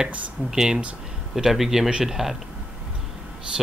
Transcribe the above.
X games that every gamer should have.